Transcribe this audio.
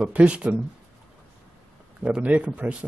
A piston, have an air compressor.